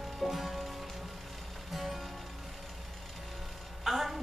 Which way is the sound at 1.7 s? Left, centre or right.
Centre.